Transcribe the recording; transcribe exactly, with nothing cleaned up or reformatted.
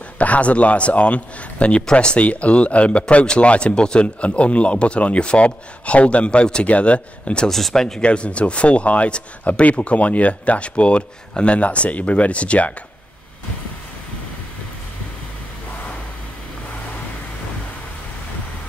The hazard lights are on, then you press the um, approach lighting button and unlock button on your fob, hold them both together until the suspension goes into full height, a beep will come on your dashboard, and then that's it, you'll be ready to jack.